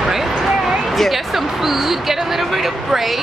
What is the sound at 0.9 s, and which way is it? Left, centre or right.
Speech, centre.